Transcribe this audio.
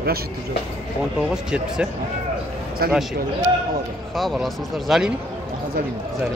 Рашид деп жазып. 19 70, иә? Рашид. Қалада. Хабарласыңыздар. Залини? Залини.